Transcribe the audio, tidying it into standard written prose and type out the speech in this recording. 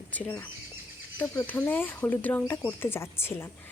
হচ্ছিল না। তো প্রথমে হলুদ রঙটা করতে যাচ্ছিলাম।